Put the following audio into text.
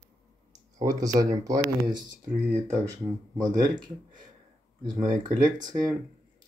А вот на заднем плане есть другие также модельки из моей коллекции.